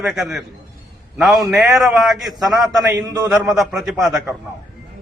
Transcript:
ಬೇಕಾದ್ರೆ ಇರಲಿ. ನಾವು ನೇರವಾಗಿ ಸನಾತನ ಹಿಂದೂ ಧರ್ಮದ ಪ್ರತಿಪಾದಕರು ನಾವು.